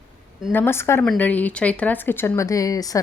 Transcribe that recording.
नमस्कार मंडळी, चैत्राज किचनमध्ये.